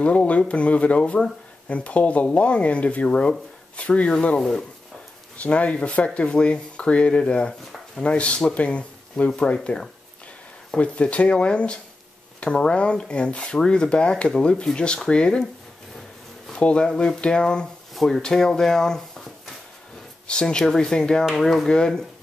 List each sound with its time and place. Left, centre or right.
0.0 s speech: left
4.4 s speech: centre
5.4 s speech: left
16.5 s speech: left
17.9 s speech: centre
20.2 s speech: centre